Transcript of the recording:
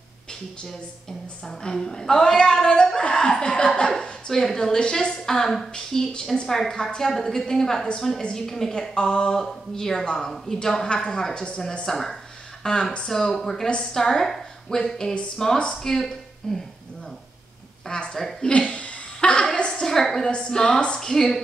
Peaches in the summer. I know. Oh my God, they're the best! I love them. So we have a delicious peach-inspired cocktail, but the good thing about this one is you can make it all year long. You don't have to have it just in the summer. So we're gonna start with a small scoop, little bastard. We're gonna start with a small scoop.